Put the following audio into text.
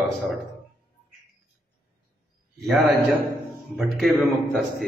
असं वाटतं. या राज्यात भटके विमुक्त असतील.